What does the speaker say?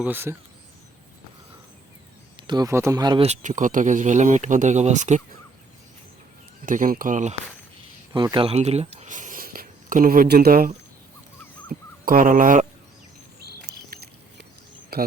আছে। তো প্রথম হারভেস্ট কত কেজি পেলাম এটাও দেখাবো আজকে। দেখেন করলা মোটামুটি আলহামদুলিল্লাহ কোনো পর্যন্ত করলা।